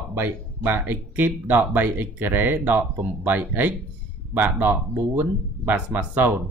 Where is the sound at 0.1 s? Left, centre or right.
Right.